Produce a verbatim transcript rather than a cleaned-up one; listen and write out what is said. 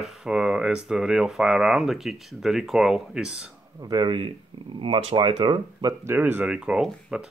Uh, as the real firearm. The kick, the recoil is very much lighter, but there is a recoil, but.